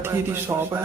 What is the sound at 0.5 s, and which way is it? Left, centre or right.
Speech, right.